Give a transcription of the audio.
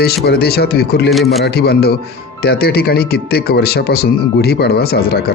देश परदेशात विखुरलेले मराठी बांधव त्या त्या ठिकाणी कित्येक वर्षापासून गुढीपाडवा साजरा करतात.